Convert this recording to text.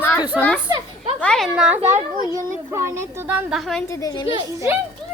İstiyorsanız. Var ya Nazar bu Unicornetto'dan daha önce denemişti. Renkli.